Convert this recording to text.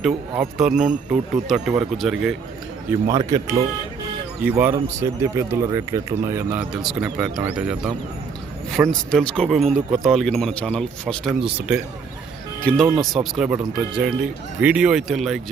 Afternoon 2, 2:30 వరకు జరిగే ఈ మార్కెట్లో ఈ వారం సేద్య పెద్దుల రేట్లు ఎట్లున్నాయో తెలుసుకునే ప్రయత్నం అయితే చేద్దాం. ఫ్రెండ్స్, తెలుసుకోబోయే ముందు కొత్త వాళ్ళకి మన channel first time చూస్తుంటే కింద ఉన్న subscribe button press చేయండి. వీడియో అయితే లైక్.